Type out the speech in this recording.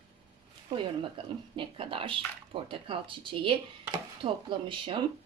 Koyuyorum bakalım ne kadar portakal çiçeği toplamışım.